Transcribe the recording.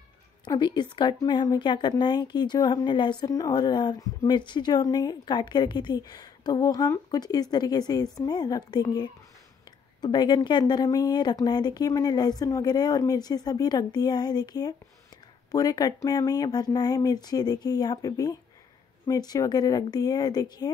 अभी इस कट में हमें क्या करना है कि जो हमने लहसुन और मिर्ची जो हमने काट के रखी थी तो वो हम कुछ इस तरीके से इसमें रख देंगे। तो बैगन के अंदर हमें ये रखना है। देखिए मैंने लहसुन वगैरह और मिर्ची सभी रख दिया है। देखिए पूरे कट में हमें ये भरना है मिर्ची। देखिए यहाँ पे भी मिर्ची वगैरह रख दी है। देखिए।